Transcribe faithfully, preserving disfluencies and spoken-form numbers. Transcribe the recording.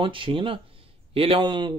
Fontina. Ele é um